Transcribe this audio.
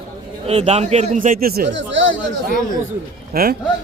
এই দাম কি এরকম চাইতেছে? হ্যাঁ।